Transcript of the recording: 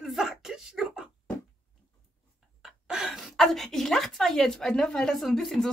Sag ich nur. Also ich lache zwar jetzt, ne, weil das so ein bisschen so